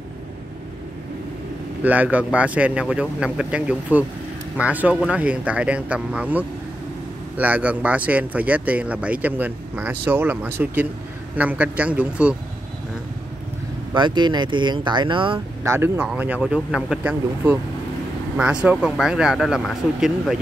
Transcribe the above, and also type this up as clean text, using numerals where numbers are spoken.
Là gần 3 cm nha cô chú, 5 cánh trắng Dũng Phương. Mã số của nó hiện tại đang tầm ở mức là gần 3 cm và giá tiền là 700.000. Mã số là mã số 9, 5 cánh trắng Dũng Phương. Đó. Và cây này thì hiện tại nó đã đứng ngọn rồi nha cô chú, 5 cánh trắng Dũng Phương. Mã số con bán ra đó là mã số 9 và